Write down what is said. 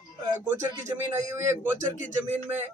गोचर की जमीन आई हुई है। गोचर की जमीन में।